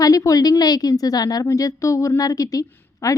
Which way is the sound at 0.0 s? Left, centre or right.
Left.